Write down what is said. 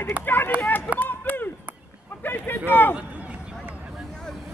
Dit kan niet, hè? Kom op nu! Wat is dit nou?